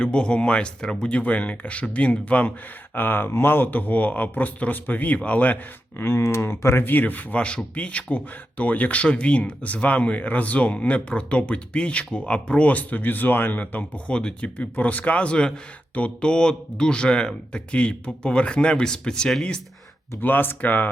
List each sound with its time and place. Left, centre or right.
0.0 s speech: centre
2.9 s speech: left
6.0 s speech: left
6.8 s speech: left; by 14.5 s centre
14.6 s speech: left
20.2 s speech: left